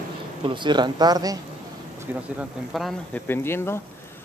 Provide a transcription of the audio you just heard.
Pues los cierran tarde, los que no cierran temprano, dependiendo.